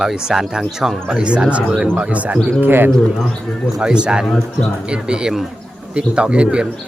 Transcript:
บ่าวอีสานทางช่องบ่าวอีสานสเวิร์นบ่าวอีสานพินแคน บ่าวอีสาน SBM TikTok SBM.